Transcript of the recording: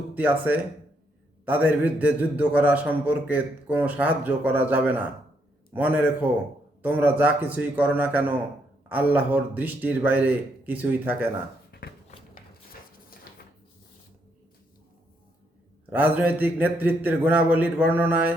চুক্তি আছে, তাদের বিরুদ্ধে যুদ্ধ করা সম্পর্কে কোনো সাহায্য করা যাবে না। মনে রেখো, তোমরা যা কিছুই করো না কেন, আল্লাহর দৃষ্টির বাইরে কিছুই থাকে না। রাজনৈতিক নেতৃত্বের গুণাবলীর বর্ণনায়।